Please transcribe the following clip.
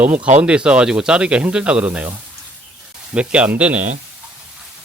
너무 가운데 있어가지고 자르기가 힘들다 그러네요. 몇 개 안 되네.